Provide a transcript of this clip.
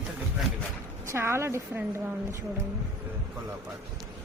డిఫరెంట్గా. చాలా డిఫరెంట్గా ఉంది చూడండి. పల్లా పార్ట్.